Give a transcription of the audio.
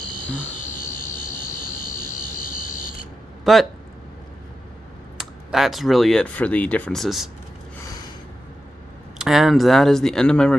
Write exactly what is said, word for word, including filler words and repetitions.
But that's really it for the differences. And that is the end of my review.